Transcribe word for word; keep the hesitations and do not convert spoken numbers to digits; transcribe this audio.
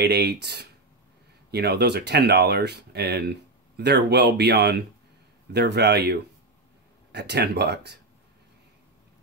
Eights, you know, those are ten dollars, and they're well beyond their value at ten bucks.